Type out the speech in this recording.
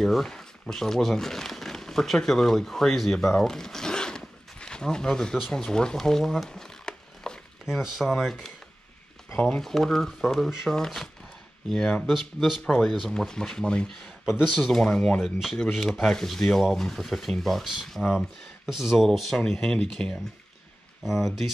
Here, which I wasn't particularly crazy about. I don't know that this one's worth a whole lot. Panasonic Palmcorder photo shots. Yeah, this probably isn't worth much money, but this is the one I wanted, and it was just a package deal album for 15 bucks. This is a little Sony Handycam.